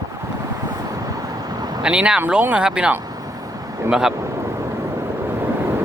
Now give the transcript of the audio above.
อันนี้น้ำลงนะครับพี่น้อง เห็นไหมครับ